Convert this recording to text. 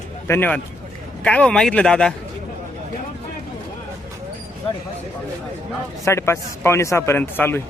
धन्यवाद. काय भाव मागितलं दादा? 5.5, 5.75 पर्यंत चालू आहे.